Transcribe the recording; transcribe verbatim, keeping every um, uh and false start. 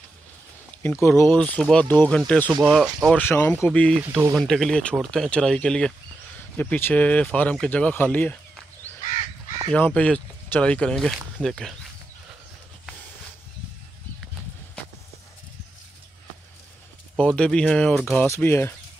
इनको रोज़ सुबह दो घंटे सुबह और शाम को भी दो घंटे के लिए छोड़ते हैं चराई के लिए। ये पीछे फार्म की जगह खाली है, यहाँ पे ये चराई करेंगे। देखें पौधे भी हैं और घास भी है।